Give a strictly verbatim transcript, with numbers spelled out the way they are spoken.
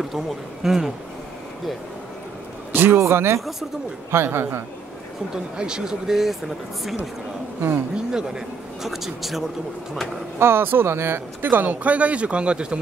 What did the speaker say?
ると思うのよ。うん。で、需要がね。爆発すると思うよ。はいはいはい。本当に、はい、収束でーすってなったら次の日から、うん、みんながね、各地に散らばると思うよ、都内から。ああ、そうだね。てかあの海外移住考えてる人も。